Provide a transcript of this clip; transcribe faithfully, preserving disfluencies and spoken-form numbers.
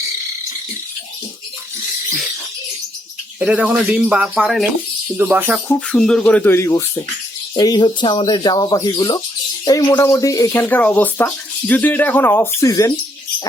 এটা এখনো ডিম বা পারে নেই, কিন্তু বাসা খুব সুন্দর করে তৈরি করছে। এই হচ্ছে আমাদের জাবা পাখিগুলো। এই মোটামুটি এখানকার অবস্থা। যদিও এটা এখন অফ সিজন।